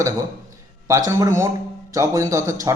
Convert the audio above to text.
দেখো 5 নম্বরে মোট চ পর্যন্ত অর্থাৎ 6।